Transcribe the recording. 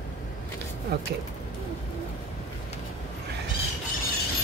Okay.